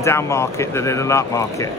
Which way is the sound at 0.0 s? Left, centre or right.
Centre.